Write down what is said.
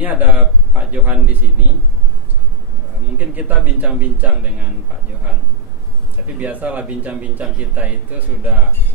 Ini ada Pak Johan di sini. Mungkin kita bincang-bincang dengan Pak Johan. Tapi biasalah bincang-bincang kita itu sudah.